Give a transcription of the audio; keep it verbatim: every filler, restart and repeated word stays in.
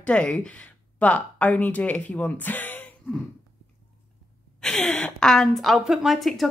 Do, but only do it if you want to. And I'll put my TikTok